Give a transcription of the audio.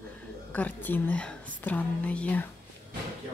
Картины странные.